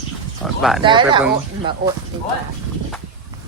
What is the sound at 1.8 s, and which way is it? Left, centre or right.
Speech, right.